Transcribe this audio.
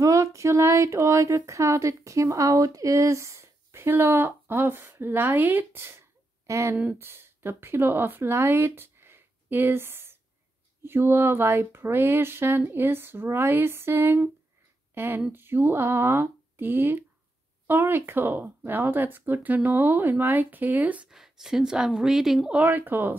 Verculite oracle card that came out is Pillar of Light, and the Pillar of Light is your vibration is rising and you are the oracle. Well, that's good to know in my case, since I'm reading oracles.